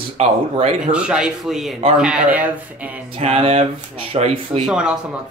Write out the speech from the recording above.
Out, right? And Scheifele and Tanev and Tanev, yeah. Scheifele. Someone else I'm not.